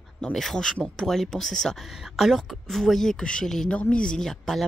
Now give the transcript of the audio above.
Non mais franchement, pour aller penser ça. Alors que vous voyez que chez les normies, il n'y a pas la